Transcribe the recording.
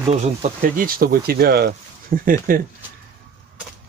Должен подходить, чтобы тебя.